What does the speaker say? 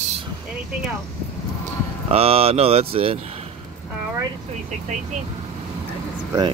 Anything else? No, that's it. All right, it's going to be 618. Thanks.